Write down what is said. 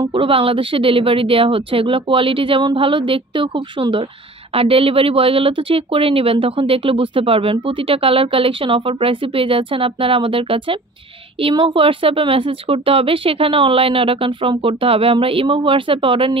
পুরো বাংলাদেশে ডেলিভারি দেওয়া হচ্ছে। এগুলো কোয়ালিটি যেমন ভালো, দেখতেও খুব সুন্দর। আর ডেলিভারি বয় গেলে তো চেক করে নেবেন, তখন দেখলে বুঝতে পারবেন। প্রতিটা colour collection offer প্রাইসে পেয়ে যাচ্ছেন আপনারা আমাদের কাছে। ইমো হোয়াটসঅ্যাপে মেসেজ করতে হবে, সেখানে online order confirm করতে হবে। আমরা ইমো হোয়াটসঅ্যাপে অর্ডার।